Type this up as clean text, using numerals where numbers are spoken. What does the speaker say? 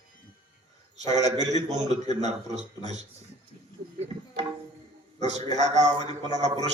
सगळ्या गल्लीत बोंबलत फिरणार ब्रश नाही. जसं ह्या गावामध्ये कोणाला ब्रश.